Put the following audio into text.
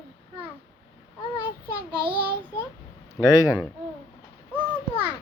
হয়। গাড়ী আহিছে। গাড়ী আহিছে নি?